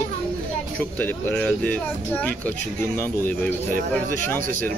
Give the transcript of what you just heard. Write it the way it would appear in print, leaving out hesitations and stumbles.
Çok talep var herhalde, bu ilk açıldığından dolayı böyle bir talep var. Bize şans eseri.